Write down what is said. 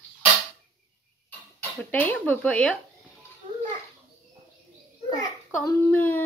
Udah yuk, bobok yuk. Kok.